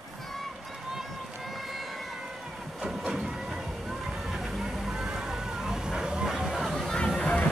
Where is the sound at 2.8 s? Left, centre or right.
Centre.